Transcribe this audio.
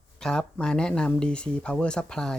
ครับ มาแนะนำ DC Power Supply.